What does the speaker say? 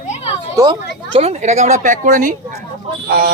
তো চলুন এটাকে আমরা প্যাক করে নিই।